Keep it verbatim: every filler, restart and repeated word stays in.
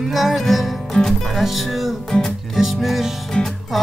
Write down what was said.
Nerede kaç yıl geçmiş?